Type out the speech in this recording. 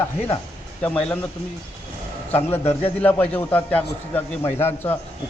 आहे ना, त्या महिलांना तुम्ही चांगला दर्जा दिला पाहिजे होता त्या गोष्टीचा, की महिलांचा.